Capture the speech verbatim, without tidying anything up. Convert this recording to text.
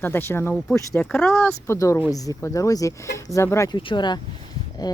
Треба ще на Нову почту, якраз по дорозі, по дорозі забрати вчора.